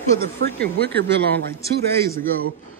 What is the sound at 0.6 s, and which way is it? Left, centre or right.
Speech, centre.